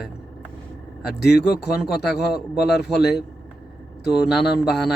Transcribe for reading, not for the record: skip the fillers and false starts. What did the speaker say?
আর দীর্ঘক্ষণ কথা বলার ফলে তো নানান বাহানা।